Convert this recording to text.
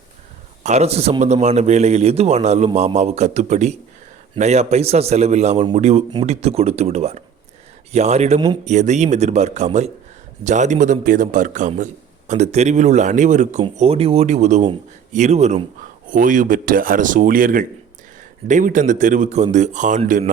அரசு சம்பந்தமான வேலைகள் எதுவானாலும் மாமாவுக்கு அத்துப்படி, நயா பைசா செலவில்லாமல் முடித்து கொடுத்து விடுவார். யாரிடமும் எதையும் எதிர்பார்க்காமல், ஜாதி மதம் பேதம் பார்க்காமல் அந்த தெருவில் உள்ள அனைவருக்கும் ஓடி ஓடி உதவும் இருவரும் ஓய்வு பெற்ற அரசு ஊழியர்கள். டேவிட் அந்த தெருவுக்கு வந்து ஆண்டு